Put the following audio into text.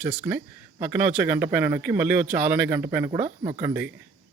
చేసుకుని పక్కనే వచ్చే గంట పైన నొక్కి మళ్ళీ వచ్చే ఆలనే గంట పైన కూడా నొక్కండి.